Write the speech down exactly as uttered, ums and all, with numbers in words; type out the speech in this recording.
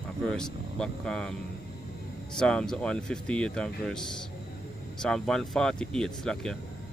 A verse back, um, Psalms one fifty-eight and verse Psalm one forty-eight, slack yeah.